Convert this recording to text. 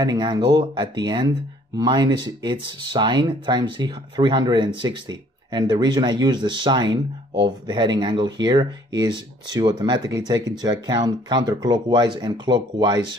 Heading angle at the end minus its sine times 360. And the reason I use the sine of the heading angle here is to automatically take into account counterclockwise and clockwise.